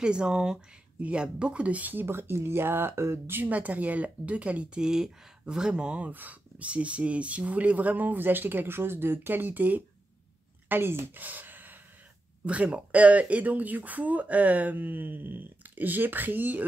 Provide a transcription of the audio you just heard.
Plaisant, il y a beaucoup de fibres, il y a du matériel de qualité, vraiment, si vous voulez vraiment vous acheter quelque chose de qualité, allez-y. Vraiment. Et donc du coup, j'ai pris